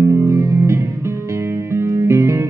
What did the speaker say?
(no speech)